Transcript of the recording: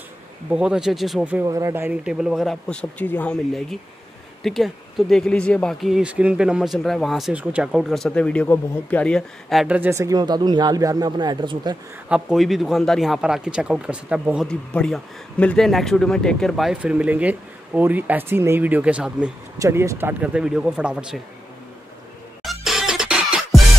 बहुत अच्छे अच्छे सोफ़े वगैरह, डाइनिंग टेबल वगैरह आपको सब चीज़ यहाँ मिल जाएगी, ठीक है। तो देख लीजिए, बाकी स्क्रीन पे नंबर चल रहा है, वहाँ से इसको चेकआउट कर सकते हैं। वीडियो को बहुत प्यारी है। एड्रेस जैसे कि मैं बता दूँ, निहाल बिहार में अपना एड्रेस होता है। आप कोई भी दुकानदार यहाँ पर आके चेकआउट कर सकता है। बहुत ही बढ़िया। मिलते हैं नेक्स्ट वीडियो में, take care, bye. फिर मिलेंगे और ऐसी नई वीडियो के साथ में। चलिए स्टार्ट करते हैं वीडियो को फटाफट से।